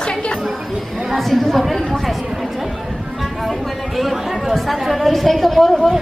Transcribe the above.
ମୋ ନାଁ ସିନ୍ଧୁ ପଟେଲ, ମୁଁ high school teacher. ଆଉ ଏଇ ପ୍ରସାଦ ଜୁଏଲାରୀ ସହିତ ମୋର।